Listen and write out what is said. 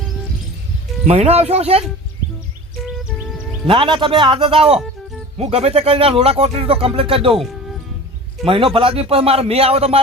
મહિનો આવશો શેઠ? ના ના, તમે આજે જ આવો. હું ગમે તે કરીને રોડા કોન્ક્રીટ તો કમ્પ્લીટ કરી દઉં. મહિનો ભલા આદમી, પર મારે મેં આવે તો મારે.